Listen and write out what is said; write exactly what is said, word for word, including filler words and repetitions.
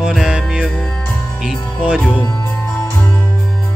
Ha nem jön, itt hagyom.